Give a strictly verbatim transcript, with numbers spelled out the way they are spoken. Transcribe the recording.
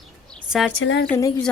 Serçeler de ne güzel.